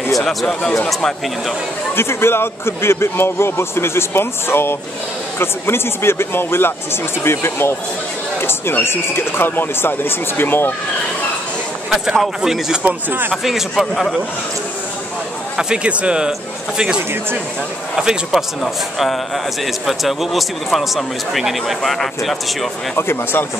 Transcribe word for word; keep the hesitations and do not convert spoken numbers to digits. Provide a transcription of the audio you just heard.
Yeah, yeah, So that's, that was, yeah. that's my opinion, though. Do you think Belal could be a bit more robust in his response, or because when he seems to be a bit more relaxed, he seems to be a bit more, gets, you know, he seems to get the crowd more on his side, and he seems to be more I th- I think, powerful in his responses. I think it's. I, I think it's uh, I think it's I think it's robust enough uh, as it is, but uh, we'll, we'll see what the final summaries bring anyway. But I have to, I have to shoot off. Okay. Okay, man. Salam.